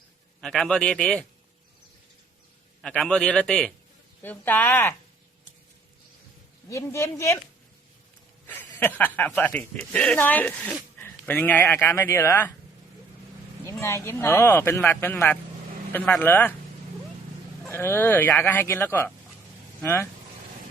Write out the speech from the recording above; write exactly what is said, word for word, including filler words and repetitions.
อาการบ่ดีตีอาการบ่ดีแล้วตี ลืมตา ยิ้มยิ้มยิ้ม ไป ยิ้มหน่อย เป็นยังไงอาการไม่ดีเหรอ ยิ้มหน่อยยิ้มหน่อย โอ้เป็นหวัดเป็นหวัด เป็นหวัดเหรอ เออยาก็ให้กินแล้วก็ฮะ